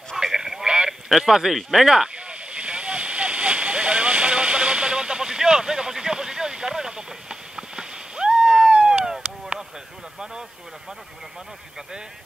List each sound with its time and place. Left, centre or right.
0.2 s a sound: centre
0.8 s speech: centre
2.1 s waterfall: right